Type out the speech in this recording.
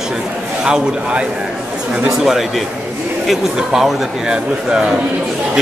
How would I act? And this is what I did. It with the power that he had, with the